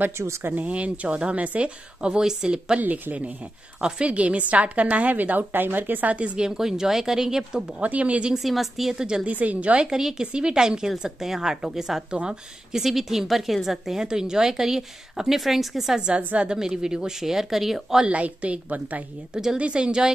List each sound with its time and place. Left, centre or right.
0.4 s a woman's voice: right
0.7 s speech: right
2.8 s a woman's voice: right
6.1 s a woman's voice: right
7.8 s speech: right
8.3 s a woman's voice: centre
9.2 s speech: right
9.8 s a woman's voice: centre
12.8 s a woman's voice: centre
16.2 s a woman's voice: right
16.4 s a woman's voice: centre
18.0 s speech: right
19.3 s a woman's voice: centre